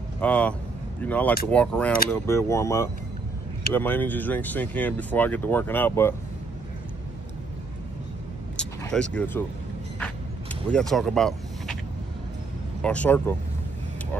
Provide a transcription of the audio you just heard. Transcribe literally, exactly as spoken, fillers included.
Uh, you know, I like to walk around a little bit, warm up, let my energy drink sink in before I get to working out, but tastes good too. We gotta talk about our circle, our